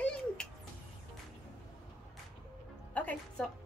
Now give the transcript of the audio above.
Pink. Okay, so